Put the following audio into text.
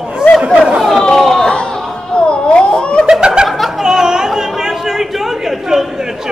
Aw, the imaginary dog got killed in that.